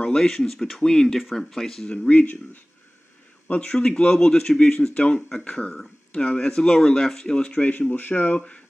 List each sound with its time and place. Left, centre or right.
0.0 s speech: centre
2.0 s speech: left
7.9 s speech: left
8.4 s speech: left